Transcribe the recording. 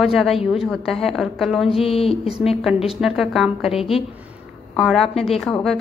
ज़्यादा यूज होता है और कलौंजी इसमें कंडीशनर का काम करेगी। और आपने देखा होगा।